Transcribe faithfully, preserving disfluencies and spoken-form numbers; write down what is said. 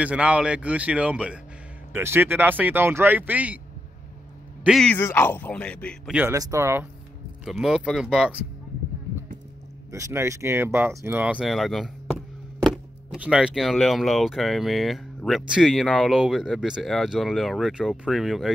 And all that good shit on, but the shit that I seen on Dre feet, these is off on that bit. But yeah, let's start off the motherfucking box, the snakeskin box, you know what I'm saying? Like them snakeskin eleven lows came in, reptilian all over it. That bitch said Air Jordan eleven Retro Premium.